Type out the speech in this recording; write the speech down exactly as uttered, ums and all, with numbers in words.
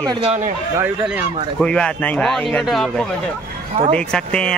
कोई बात नहीं भाई, गलती हो गई। तो देख सकते हैं।